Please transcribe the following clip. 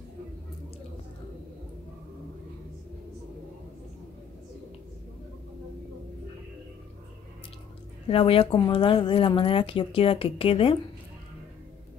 La voy a acomodar de la manera que yo quiera que quede.